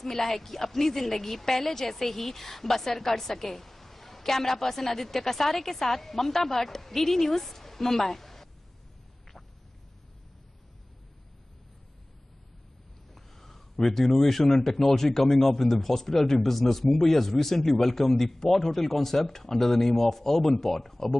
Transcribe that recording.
मिला है कि अपनी जिंदगी पहले जैसे ही बसर कर सके। कैमरा पर्सन आदित्य कसारे के साथ ममता Bhatt, DD news, Mumbai. With innovation and technology coming up in the hospitality business, Mumbai has recently welcomed the pod hotel concept under the name of Urban Pod. Urban